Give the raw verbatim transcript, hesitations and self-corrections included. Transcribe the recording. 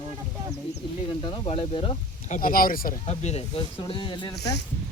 ಇಲ್ಲಿ ಗಂಟನೂ ಬಾಳೆ ಬೇರು ಅದಾವ್ರಿ ಸರ್. ಹಬ್ಬಿದೆ. ಸುಳಿ ಎಲ್ಲಿರುತ್ತೆ?